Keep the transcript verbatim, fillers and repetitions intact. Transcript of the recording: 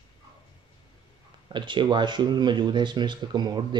अच्छे वाशरूम मौजूद हैं इसमें। इसका कमोड।